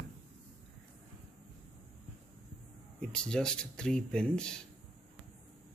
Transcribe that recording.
It's just 3 pins.